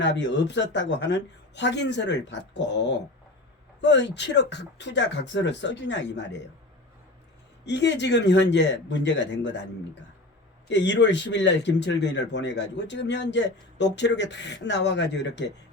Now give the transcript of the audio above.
납이 없었다고 하는 확인서를 받고 그 7억 투자 각서를 써주냐 이 말이에요. 이게 지금 현재 문제가 된 것 아닙니까? 1월 10일 날 김철근이를 보내가지고 지금 현재 녹취록에 다 나와가지고 이렇게.